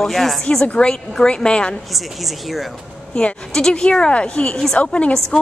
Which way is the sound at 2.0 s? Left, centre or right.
Centre.